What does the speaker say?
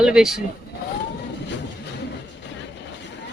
বেশি।